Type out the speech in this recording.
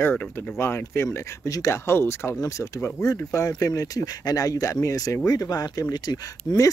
Narrative, the divine feminine. But you got hoes calling themselves divine. We're divine feminine too. And now you got men saying we're divine feminine too.